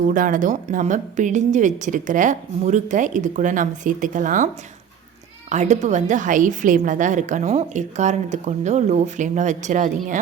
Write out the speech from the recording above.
சூடானதும் நம்ம பிழிஞ்சு வச்சுருக்கிற முறுக்கை இது கூட நம்ம சேர்த்துக்கலாம். அடுப்பு வந்து ஹை ஃப்ளேமில் தான் இருக்கணும். எக்காரணத்துக்கு கொண்டும் லோ ஃப்ளேமில் வச்சிடாதீங்க.